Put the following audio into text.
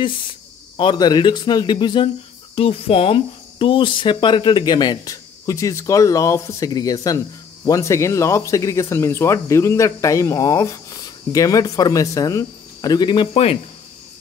Or the reductional division to form two separated gamete, which is called law of segregation. Once again, law of segregation means what? During the time of gamete formation, are you getting my point?